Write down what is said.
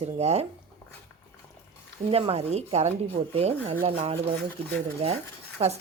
இந்த மாதிரி கரண்டி போட்டு நல்லா நாலு புறமும் கிண்டி விடுங்க. ஃபஸ்ட்.